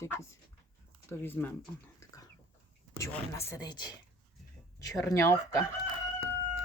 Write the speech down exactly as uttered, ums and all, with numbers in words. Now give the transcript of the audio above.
Якісь, то візьмемо. Вона така чорна сидить. Чорнявка.